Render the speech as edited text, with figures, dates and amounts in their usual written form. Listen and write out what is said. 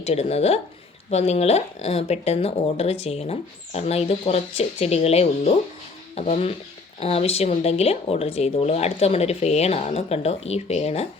ഇടുന്നത്. അപ്പോൾ നിങ്ങൾ പെട്ടെന്ന് ഓർഡർ ചെയ്യണം, കാരണം ഇത് കുറച്ച് ചെടികളേ ഉള്ളൂ. അപ്പം ആവശ്യമുണ്ടെങ്കിൽ ഓർഡർ ചെയ്തോളൂ. അടുത്ത നമ്മുടെ ഒരു ഫേണാണ് കണ്ടോ. ഈ ഫേണ്.